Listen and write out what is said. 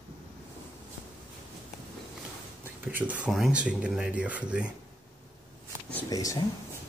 Take a picture of the flooring so you can get an idea for the spacing.